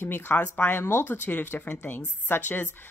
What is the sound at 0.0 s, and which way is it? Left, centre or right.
Speech, left.